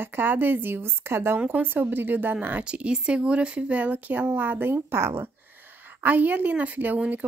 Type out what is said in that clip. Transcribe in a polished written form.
Adesivos, cada um com seu brilho da Nath, e segura a fivela que é lá da Impala. Aí, ali na filha única,